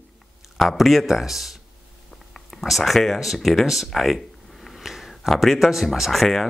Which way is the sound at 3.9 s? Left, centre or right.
Centre.